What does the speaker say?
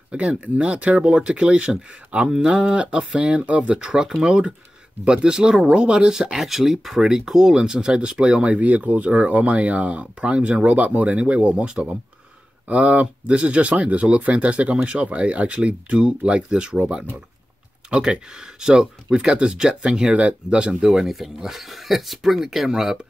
Again, not terrible articulation. I'm not a fan of the truck mode, but this little robot is actually pretty cool. And since I display all my vehicles or all my primes in robot mode anyway, well, most of them, this is just fine. This will look fantastic on my shelf. I actually do like this robot mode. Okay, so we've got this jet thing here that doesn't do anything. Let's bring the camera up.